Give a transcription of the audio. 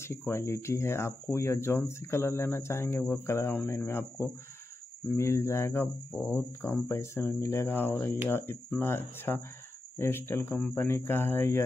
अच्छी क्वालिटी है। आपको यह जौन सी कलर लेना चाहेंगे वह कलर ऑनलाइन में आपको मिल जाएगा, बहुत कम पैसे में मिलेगा। और यह इतना अच्छा एयरटेल कंपनी का है। यह।